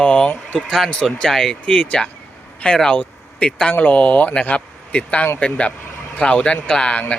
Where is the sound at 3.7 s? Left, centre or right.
Left.